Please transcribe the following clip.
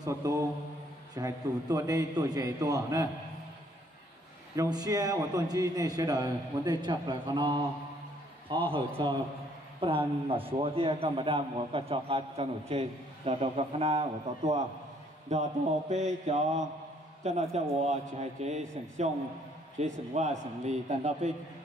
Số tu chỉ hay tu tua đây tua dễ tua nè. Dùng xe của tuần chi này sẽ đời muốn đây chấp lại con nó họ hợp cho ประธานมาชัวที่กรรมดาหมัวก็จอกัดจอหนูเจดอดก็คณะหัวต่อตัวดอตัวเป้จอเจ้าหน้าเจ้าวัวchỉ hay chế sừng sông chế sừng hoa sừng lì但到被。